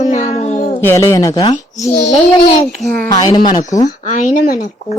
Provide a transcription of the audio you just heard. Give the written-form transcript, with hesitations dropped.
ఏలయనగా ఏలయనగా ఆయన మనకు. ఆయన మనకు.